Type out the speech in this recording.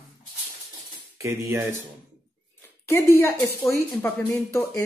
¿Qué día es hoy? ¿Qué día es hoy en papiamento?